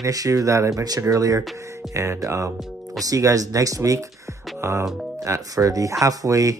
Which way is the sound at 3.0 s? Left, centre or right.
Right.